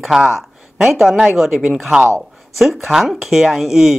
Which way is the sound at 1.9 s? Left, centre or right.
Centre.